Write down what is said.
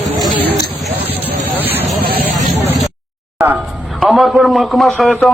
Amarpur Mohkuma Soyeton.